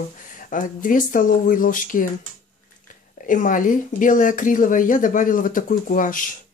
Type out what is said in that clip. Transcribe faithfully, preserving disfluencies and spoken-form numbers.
Две столовые ложки эмали белой акриловой я добавила вот такую гуашь.